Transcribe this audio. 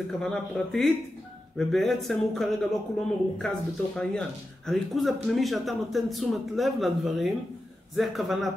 כוונה פרטית, ובעצם הוא כרגע לא כולו מרוכז בתוך העניין. הריכוז הפנימי שאתה נותן תשומת לב לדברים, זה הכוונה.